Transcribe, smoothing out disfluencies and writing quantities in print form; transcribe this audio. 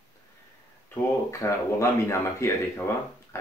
تۆ کە وەڵامی نامەکەی ئەدەیتەوە.